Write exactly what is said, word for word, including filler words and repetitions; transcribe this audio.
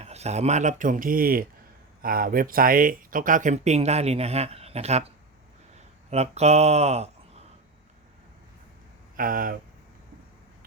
สามารถรับชมที่ อ่าเว็บไซต์ เก้าสิบเก้า Camping ได้เลยนะฮะนะครับ แล้วก็ อ่า